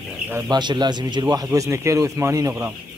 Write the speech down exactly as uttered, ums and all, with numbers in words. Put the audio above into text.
باكر لازم يجي الواحد وزنه كيلو وثمانين غرام.